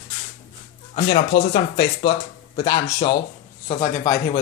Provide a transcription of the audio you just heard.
I'm gonna post this on Facebook with Adam Show, so I can invite him.